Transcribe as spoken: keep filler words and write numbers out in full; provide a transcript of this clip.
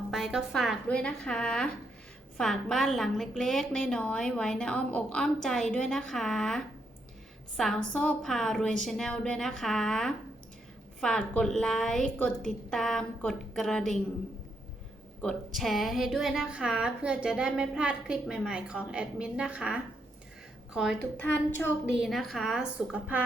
ไปก็ฝากด้วยนะคะ ฝากบ้านหลังเล็กๆน้อยๆไว้ในอ้อมอกอ้อมใจด้วยนะคะ สาวโซ่พารวย Channel ด้วยนะคะ ฝากกดไลค์ กดติดตาม กดกระดิ่ง กดแชร์ให้ด้วยนะคะ เพื่อจะได้ไม่พลาดคลิปใหม่ๆของแอดมินนะคะ ขอให้ทุกท่านโชคดีนะคะ สุขภาพ